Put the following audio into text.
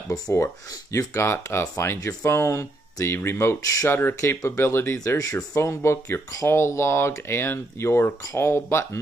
Before. You've got Find Your Phone, the remote shutter capability. There's your phone book, your call log, and your call button.